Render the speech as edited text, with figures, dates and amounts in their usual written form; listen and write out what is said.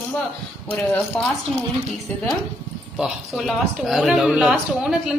ரொம்ப ஒரு fast moving piece இது. So last Onam, last ஓணத்துல.